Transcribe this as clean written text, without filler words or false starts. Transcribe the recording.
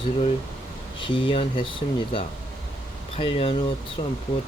기술을 시연했습니다. 8년 후 트럼프.